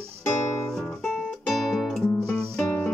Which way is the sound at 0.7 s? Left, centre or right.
Centre.